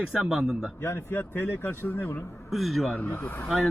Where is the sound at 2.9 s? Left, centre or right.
Left.